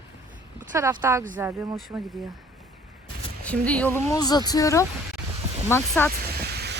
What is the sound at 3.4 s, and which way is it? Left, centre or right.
Speech, centre.